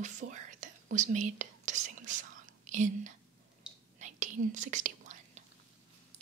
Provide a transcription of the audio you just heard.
4 that was made to sing the song in 1961.